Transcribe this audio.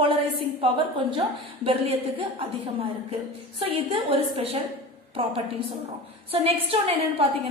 Polarising power கொஞ்சம் பெர்லியத்துக்கு அதிகமா இருக்கு. ஸோ இது ஒரு ஸ்பெஷல் ப்ராப்பர்ட்டின்னு சொல்றோம். ஸோ நெக்ஸ்ட் ஒன்று என்னன்னு பாத்தீங்கன்னா